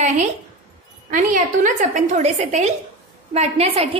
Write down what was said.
आहे आणि यातूनच आपण थोडेसे तेल वाटण्यासाठी.